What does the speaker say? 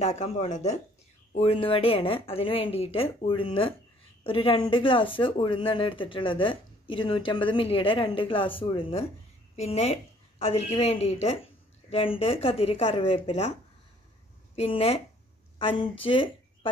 ഉണ്ടാക്കാൻ പോണത് ഉഴുന്നുവടയാണ്. അതിന് വേണ്ടിയിട്ട് ഉഴുന്ന് ഒരു 2 ഗ്ലാസ് ഉഴുന്നാണ് എടുത്തിട്ടുള്ളത്. 250 മില്ലിയുടെ 2 ഗ്ലാസ് ഉഴുന്ന്. പിന്നെ അതിലേക്ക് വേണ്ടിയിട്ട് 2 കതിര് കറിവേപ്പില, പിന്നെ 5